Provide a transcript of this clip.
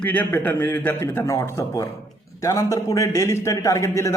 PDF भेटेल विद्यार्थी मित्रांनो व्हॉट्सअपवर. त्यानंतर पुढे daily study target दिले.